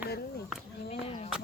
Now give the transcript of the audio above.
เต็นท์นี่